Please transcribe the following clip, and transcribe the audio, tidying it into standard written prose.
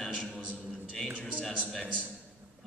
Nationalism, the dangerous aspects.